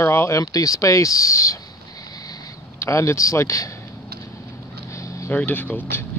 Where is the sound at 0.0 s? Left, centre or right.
Left.